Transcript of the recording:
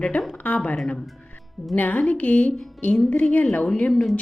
ఉండటం ఆభరణం. జ్ఞానికి ఇంద్రియ లౌల్యం నుంచి.